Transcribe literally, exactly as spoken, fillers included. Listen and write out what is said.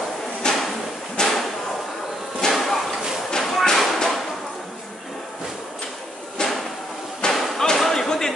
好，